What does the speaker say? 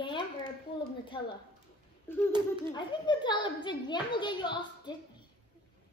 Jam or a pool of Nutella? I think Nutella because jam will get you all sticky.